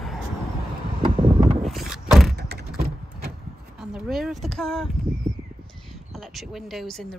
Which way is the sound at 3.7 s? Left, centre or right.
Centre.